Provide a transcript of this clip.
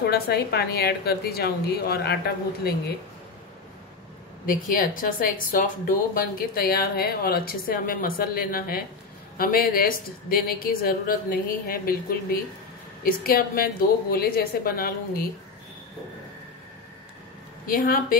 थोड़ा सा ही पानी ऐड करती जाऊंगी और आटा गूंथ लेंगे। देखिए अच्छा सा एक सॉफ्ट डो बन के तैयार है और अच्छे से हमें मसल लेना है। हमें रेस्ट देने की ज़रूरत नहीं है बिल्कुल भी। इसके अब मैं दो गोले जैसे बना लूँगी। यहाँ पे।